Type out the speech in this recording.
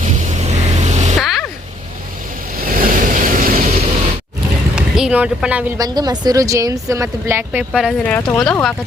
ಹಾಂ, ಈಗ ನೋಡ್ರಿಪ್ಪ, ನಾವಿಲ್ಲಿ ಬಂದು ಮೊಸರು, ಜೇಮ್ಸ್ ಮತ್ತು ಬ್ಲ್ಯಾಕ್ ಪೆಪ್ಪರ್ ಅದನ್ನೆಲ್ಲ ತೊಗೊಂಡು ಹೋಗಾಕತ್ತೀವಿ.